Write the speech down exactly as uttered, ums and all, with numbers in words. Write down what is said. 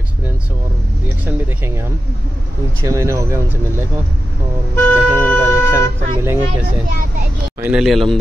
Experience और reaction भी देखेंगे हम। छः महीने हो गए उनसे मिलने को और देखेंगे उनका रिएक्शन, सब मिलेंगे कैसे। फाइनली।